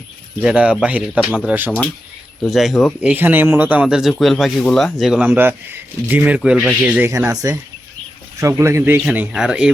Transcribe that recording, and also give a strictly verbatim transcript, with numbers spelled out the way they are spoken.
যেটা বাহিরের তাপমাত্রার সমান। তো যাই হোক, এইখানে মূলত আমাদের যে কোয়েল পাখিগুলা, যেগুলো আমরা ডিমের কোয়েল পাখি যে এখানে আছে, সবগুলো কিন্তু এখানেই। আর এই।